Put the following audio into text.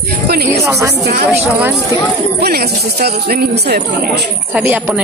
Ponen a sus romántico, es romántico. Ponen a sus estados, él mismo sabe poner. Sabía poner.